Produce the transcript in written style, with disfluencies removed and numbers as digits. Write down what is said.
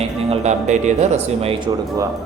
നിങ്ങളുടെ അപ്ഡേറ്റ് ചെയ്ത റെസ്യൂം അയച്ചു കൊടുക്കുക.